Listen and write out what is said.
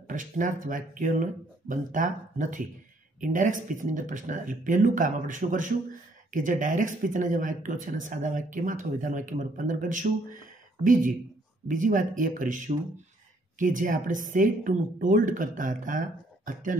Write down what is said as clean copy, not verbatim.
પ્રશ્નાર્થ વાક્ય બનતા નથી. ઇનડાયરેક્ટ સ્પીચની અંદર પ્રશ્ન, એટલે પહેલું કામ આપણે શું કરશું કે જે ડાયરેક્ટ સ્પીચના જે વાક્યો છે એને સાદા વાક્યમાં અથવા વિધાન વાક્યમાં રૂપાંતર કરીશું. બીજી વાત એ કરીશું કે જે આપણે સેડ ટુનું ટોલ્ડ કરતા હતા, અત્યારે.